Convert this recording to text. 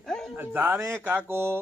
જાણે કાકો.